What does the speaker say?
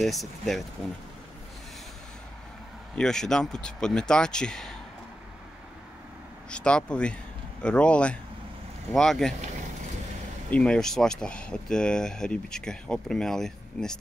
99 kuna. I još jedanput podmetači, štapovi, role, vage. Ima još svašta od ribičke opreme, ali ne.